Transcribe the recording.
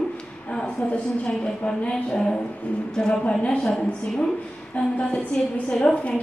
Աստվածաշնչյան կերպարներ, գաղափարներ շատ եմ սիրում։ Մտածեցի այդ լույսերով կյանքի։